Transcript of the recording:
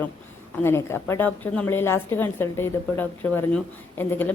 അങ്ങനെയൊക്കെ. അപ്പോൾ ഡോക്ടർ നമ്മൾ ലാസ്റ്റ് കൺസൾട്ട് ചെയ്തപ്പോൾ ഡോക്ടർ പറഞ്ഞു എന്തെങ്കിലും